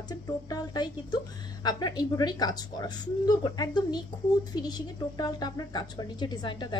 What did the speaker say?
টোটালটাই কিন্তু আপনার এমব্রয়ডারি কাজ করা, সুন্দর করে একদম নিখুঁত ফিনিশিং এ টোটালটা আপনার কাজ করা। নিচে ডিজাইনটা।